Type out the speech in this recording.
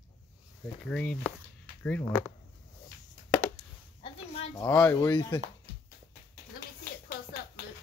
That green one. I think mine's. All right, what do you think? Let me see it close up, Luke.